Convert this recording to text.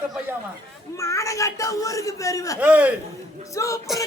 பையன். மானங்கட்ட ஊருக்கு பெருமை. ஏய். சூப்பர்.